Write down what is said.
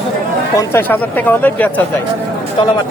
50,000 টাকা হলে বেচা যায়। তলাবাট।